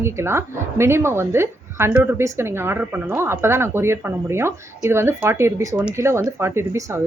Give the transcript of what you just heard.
வாங்கிக்கலாம். மினிமம் வந்து 100 ருபீஸ்க்கு நீங்கள் ஆர்டர் பண்ணணும். அப்போ தான் நான் கொரியர் பண்ண முடியும். இது வந்து 40 ருபீஸ், 1 கிலோ வந்து 40 ருபீஸ் ஆகுது.